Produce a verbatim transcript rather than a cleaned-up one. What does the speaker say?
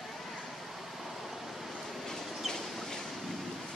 (no speech)